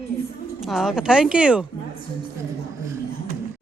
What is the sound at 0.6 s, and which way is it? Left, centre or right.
A woman's voice, centre.